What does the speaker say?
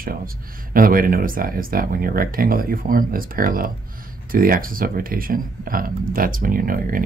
Shelves. Another way to notice that is that when your rectangle that you form is parallel to the axis of rotation, that's when you know you're going to